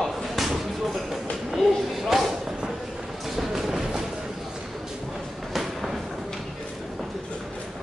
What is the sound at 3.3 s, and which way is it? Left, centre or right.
Music, centre.